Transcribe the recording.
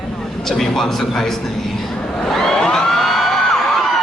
จะมีความเซอร์ไพรส์ใน รูปแบบ